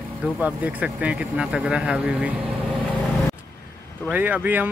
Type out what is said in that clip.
धूप आप देख सकते हैं कितना तगड़ा है अभी भी। तो भाई अभी हम